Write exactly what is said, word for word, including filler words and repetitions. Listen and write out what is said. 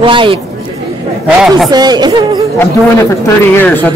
Wife. What you say? I'm doing it for thirty years, so.